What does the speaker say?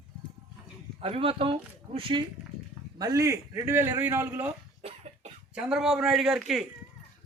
అభిమతం, కృషి మళ్ళీ 2024లో చంద్రబాబు నాయుడు గారికి.